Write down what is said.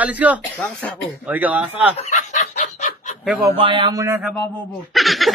Challenge ko? Kakasa ako. O, ikaw, kakasa ka. Kaya pabayaan mo na sa mga bobo.